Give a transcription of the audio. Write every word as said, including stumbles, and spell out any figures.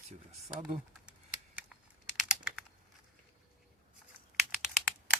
Цю розсаду.